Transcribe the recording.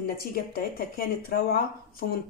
النتيجة بتاعتها كانت روعة في منتهى.